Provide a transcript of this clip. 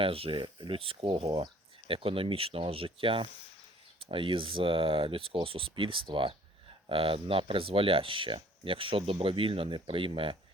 Межі людського економічного життя, із людського суспільства на призволяще, якщо добровільно не прийме.